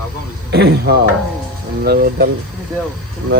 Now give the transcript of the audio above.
হ্যাঁ, আমরা।